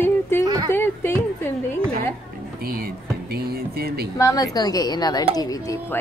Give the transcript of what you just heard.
Do, do, do, dancing, baby. Dancing, dancing, baby. Mama's going to get you another DVD player.